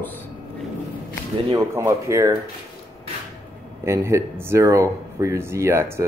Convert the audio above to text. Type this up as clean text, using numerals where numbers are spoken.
Then you will come up here and hit 0 for your Z axis.